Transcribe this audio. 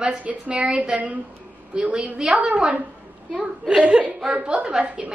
Of us gets married, then we leave the other one. Yeah. Or both of us get married.